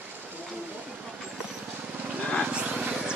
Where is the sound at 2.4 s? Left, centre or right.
Right.